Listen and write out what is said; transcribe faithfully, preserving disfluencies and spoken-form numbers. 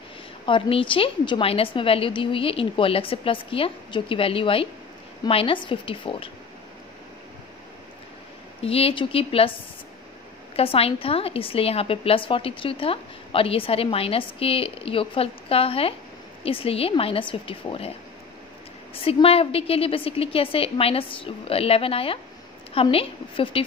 और नीचे जो माइनस में वैल्यू दी हुई है इनको अलग से प्लस किया, जो कि वैल्यू आई minus fifty four. ये चूंकि प्लस का साइन था इसलिए यहाँ पे plus forty three था और ये सारे माइनस के योगफल का है इसलिए ये minus fifty four है। Sigma F D के लिए बेसिकली कैसे माइनस इलेवन आया, हमने फिफ्टी।